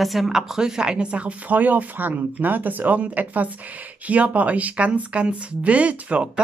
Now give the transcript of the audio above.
Dass ihr im April für eine Sache Feuer fangt, ne? Dass irgendetwas hier bei euch ganz, ganz wild wird.